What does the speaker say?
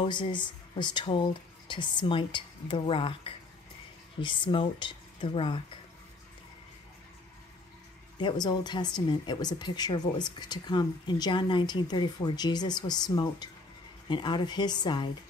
Moses was told to smite the rock. He smote the rock. That was Old Testament. It was a picture of what was to come. In John 19:34, Jesus was smote, and out of his side